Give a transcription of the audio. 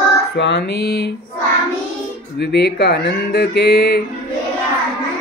स्वामी विवेकानंद के।